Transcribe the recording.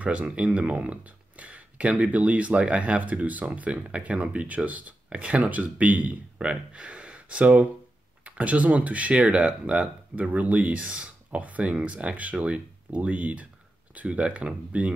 present in the moment. It can be beliefs like, I have to do something, I cannot just be, right? So I just want to share that the release of things actually lead to that kind of being.